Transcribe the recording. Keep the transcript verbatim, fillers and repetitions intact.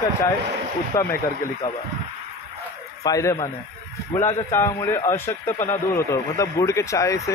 का चाय उत्तम है करके लिखा हुआ, फायदेमंद है। गुळाच्या चहामुळे अशक्तपणा दूर होतो, मतलब गुड़ के चाय से।